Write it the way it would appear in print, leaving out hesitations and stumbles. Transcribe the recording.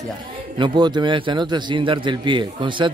No puedo terminar esta nota sin darte el pie. Con